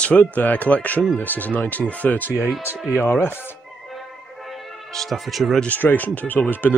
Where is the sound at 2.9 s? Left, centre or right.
Left.